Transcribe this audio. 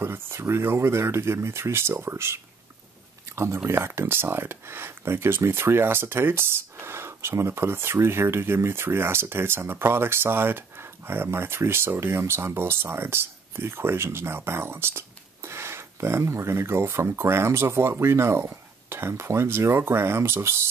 Put a 3 over there to give me 3 silvers on the reactant side. That gives me 3 acetates. So I'm going to put a 3 here to give me 3 acetates on the product side. I have my 3 sodiums on both sides. The equation is now balanced. Then we're going to go from grams of what we know, 10.0 grams of